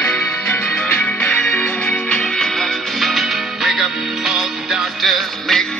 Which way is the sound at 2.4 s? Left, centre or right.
Centre.